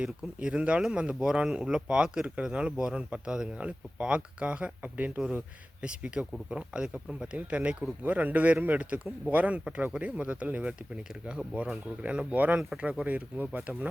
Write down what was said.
இருக்கும். இருந்தாலும் அந்த போரான் உள்ள பாக்கு இருக்கிறதுனால போரான் பத்தாதுங்கிறனால இப்போ பாக்குக்காக அப்படின்ட்டு ஒரு ஸ்பெசிஃபிக்காக கொடுக்குறோம். அதுக்கப்புறம் பார்த்திங்கன்னா தென்னை கொடுக்கும்போது ரெண்டு பேருமே எடுத்துக்கும். போரான் பற்றாக்குறையை மொத்தத்தில் நிவர்த்தி பண்ணிக்கிறதுக்காக போரான் கொடுக்குறோம். ஏன்னா போரான் பற்றாக்குறை இருக்கும்போது பார்த்தோம்னா.